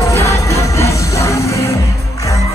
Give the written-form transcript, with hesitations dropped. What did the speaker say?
You're the best.